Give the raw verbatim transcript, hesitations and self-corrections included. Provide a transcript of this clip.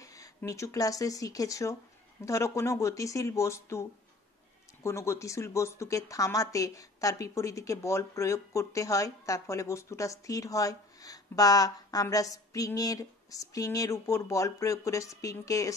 নিচু ক্লাসে শিখেছ। ধরো কোনো গতিশীল বস্তু, কোনো গতিশীল বস্তুকে থামাতে তার বিপরীত দিকে বল প্রয়োগ করতে হয়, তার ফলে বস্তুটা স্থির হয়। বা আমরা স্প্রিংয়ের স্প্রিংয়ের উপর বল প্রয়োগ করে স্প্রিংকে।